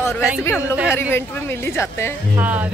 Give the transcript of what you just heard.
और वैसे भी हम लोग हर इवेंट में मिल ही जाते हैं। हाँ।